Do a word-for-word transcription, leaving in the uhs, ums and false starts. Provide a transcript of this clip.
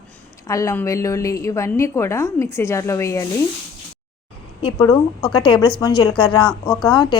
అల్లం, వెల్లుల్లి ఇవన్నీ కూడా మిక్సీ జార్లో వేయాలి. ఇప్పుడు ఒక టేబుల్ స్పూన్ జీలకర్ర, ఒక.